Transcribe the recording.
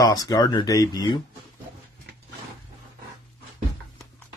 Sauce Gardner debut.